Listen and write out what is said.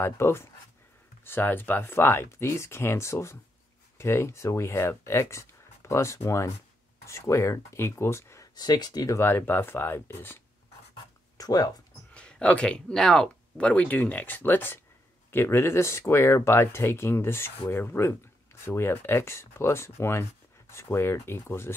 Both sides by 5. These cancel. Okay, so we have x plus 1 squared equals 60 divided by 5 is 12. Okay, now what do we do next? Let's get rid of the square by taking the square root. So we have x plus 1 squared equals the